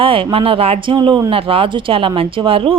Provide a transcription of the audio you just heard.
మన రాజ్యంలో ఉన్న రాజు చాలా మంచివారు.